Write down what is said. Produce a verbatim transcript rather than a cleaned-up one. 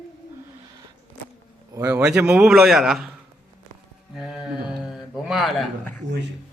ဝဝချင်မဘူးဘလောက်ရလား အဲဘုံမလား ဦးဝင်းရှင်။